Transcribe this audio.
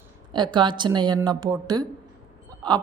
காய்ச்சின எண்ணெய் போட்டு.